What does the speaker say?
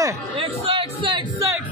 100 100 100।